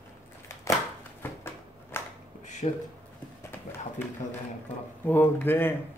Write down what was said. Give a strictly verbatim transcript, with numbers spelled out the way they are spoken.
Shit، حاطين لك هذا هنا على الطرف. Oh damn.